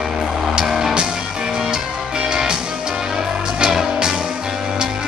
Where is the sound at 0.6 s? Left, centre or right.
Centre.